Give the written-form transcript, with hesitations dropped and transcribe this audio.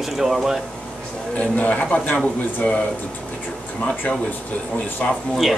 Should go our way. And how about now with the pitcher? Camacho is only a sophomore? Yeah.